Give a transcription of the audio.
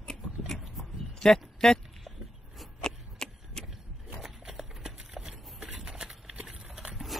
Gel, gel.